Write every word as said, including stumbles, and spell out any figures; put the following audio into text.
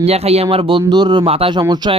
খাই আমার বন্ধুর মাথায় সমস্যা।